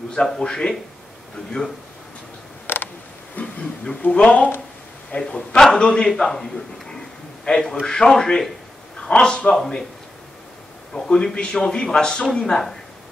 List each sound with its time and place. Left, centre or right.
0.1 s a man's voice: centre
2.6 s mechanisms: left
3.4 s a sound: left
4.1 s speech: left
5.1 s a man's voice: left
5.6 s a man's voice: centre
10.9 s a man's voice: centre